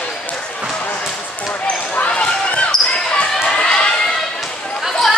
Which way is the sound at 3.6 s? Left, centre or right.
Left.